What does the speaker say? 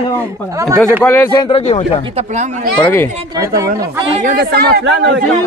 Entonces, ¿cuál es el centro aquí, muchachos? Aquí está plano. ¿Por aquí? Ahí está bueno. Ahí donde está más plano.